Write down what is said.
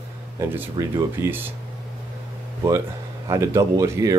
and just redo a piece. But I had to double it here.